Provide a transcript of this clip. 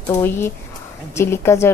तो ये चिलिका।